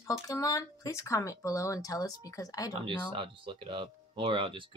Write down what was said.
Pokemon? Please comment below and tell us because I don't know. I'll just look it up, or I'll just